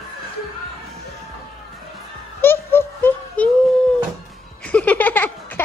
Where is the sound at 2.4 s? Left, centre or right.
Centre.